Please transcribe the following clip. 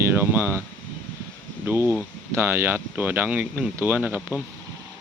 นี่เรามา ดูทายาทตัวดังอีกหนึ่งตัวนะครับผม